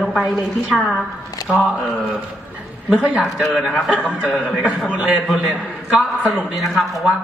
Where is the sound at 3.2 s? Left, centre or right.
Centre.